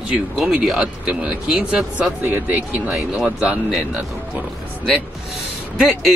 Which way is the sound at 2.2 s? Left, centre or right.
Right.